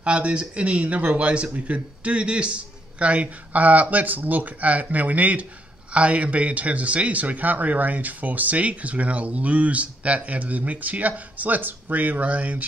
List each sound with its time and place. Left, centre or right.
0.0 s a man's voice: right